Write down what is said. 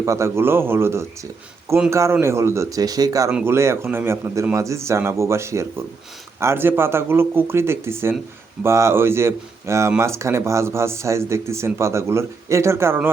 পাতাগুলো হলুদ হচ্ছে, কোন কারণে হলুদ হচ্ছে সেই কারণগুলোই এখন আমি আপনাদের মাঝে জানাবো বা শেয়ার করব। আর যে পাতাগুলো কুকরি দেখতেছেন বা ওই যে মাঝখানে ভাঁজ ভাঁজ সাইজ দেখতেছেন পাতাগুলোর, এটার কারণেও।